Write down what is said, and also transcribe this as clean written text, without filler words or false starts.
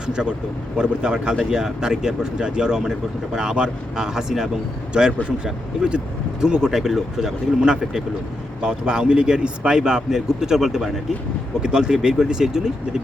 প্রশংসা করতো, পরবর্তীতে আবার খালেদা জিয়া, তারেক জিয়ার প্রশংসা, জিয়াউর রহমানের প্রশংসা, পরে আবার হাসিনা এবং জয়ের প্রশংসা। এগুলো হচ্ছে ধুমুখো টাইপের লোক, সোজা কথা, এগুলো মুনাফেক টাইপের লোক, বা অথবা আওয়ামী লীগের স্পাই বা আপনার গুপ্তচর বলতে পারেন আর কি। ওকে দল থেকে বের করে দিয়েছে এর জন্যই, যাতে।